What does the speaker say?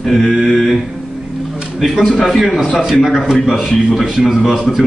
No i w końcu trafiłem na stację Naga Horibashi, bo tak się nazywała stacja.